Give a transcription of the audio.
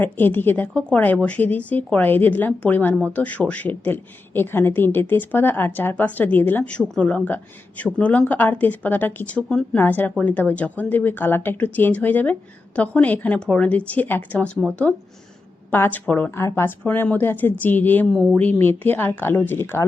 আর এদিকে দেখো কড়াই বসিয়ে দিয়েছি, কড়াইয়ে দিয়ে দিলাম পরিমাণ মতো সর্ষের তেল। এখানে 3টে তেজপাতা আর 4-5টা দিয়ে দিলাম শুকনো লঙ্কা। শুকনো লঙ্কা আর তেজপাতাটা কিছুক্ষণ নাড়াচাড়া করে নিতে হবে। যখন দেখবে কালারটা একটু চেঞ্জ হয়ে যাবে তখন এখানে ফোড়নে দিচ্ছি 1 চামচ মতো পাঁচ ফোড়ন। আর পাঁচ ফোড়নের মধ্যে আছে জিরে, মৌরি, মেথি আর কালো জিরে। কালো